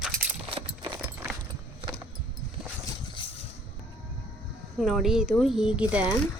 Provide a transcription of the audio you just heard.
ನೋಡಿ, ಇದು ಹೀಗಿದೆ.